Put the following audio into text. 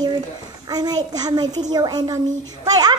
Weird. I might have my video end on me, but.